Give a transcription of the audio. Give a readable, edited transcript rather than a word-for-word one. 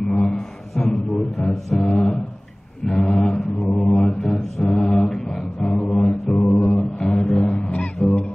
Sammāsambuddhassa. Namo tassa bhagavato arahato